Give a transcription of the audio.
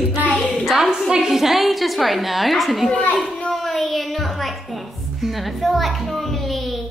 Like, Dan's taking ages right now, isn't he? I feel like normally you're not like this. No. I feel like normally.